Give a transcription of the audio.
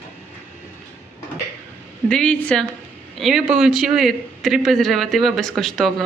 Дивіться, і ми отримали три презерватива безкоштовно.